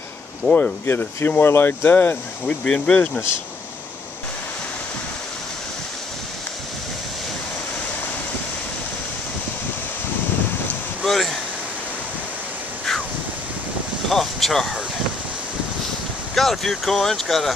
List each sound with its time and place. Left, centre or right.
0.4 s speech: centre
0.8 s speech: left
2.4 s speech: centre
11.1 s a sound: centre
14.0 s wind: centre
16.3 s speech: centre